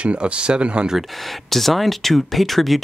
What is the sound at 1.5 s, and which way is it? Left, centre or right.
Speech, centre.